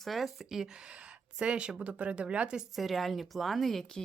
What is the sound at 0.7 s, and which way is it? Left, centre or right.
Speech, centre.